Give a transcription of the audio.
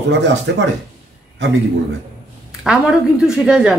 রাতে আসতে পারে? আপনি কি বলবেন? আমারও কিন্তু সেটা জানা।